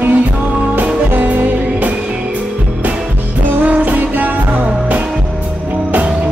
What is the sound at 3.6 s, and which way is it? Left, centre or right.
Music, right.